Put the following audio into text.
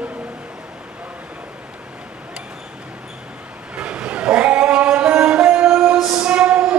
قال بل سولت.